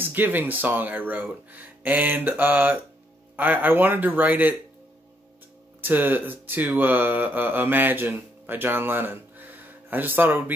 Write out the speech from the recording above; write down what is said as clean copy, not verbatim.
Thanksgiving song I wrote, and I wanted to write it to Imagine by John Lennon. I just thought it would be